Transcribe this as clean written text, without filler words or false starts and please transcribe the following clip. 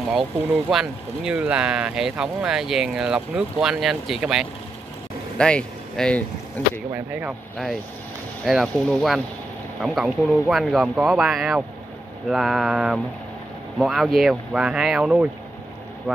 Bộ khu nuôi của anh cũng như là hệ thống dàn lọc nước của anh nha anh chị các bạn. Đây, anh chị các bạn thấy không? Đây là khu nuôi của anh. Tổng cộng khu nuôi của anh gồm có 3 ao, là một ao dèo và hai ao nuôi.